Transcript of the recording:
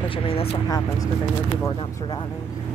Which, I mean, that's what happens because they know people are dumpster diving.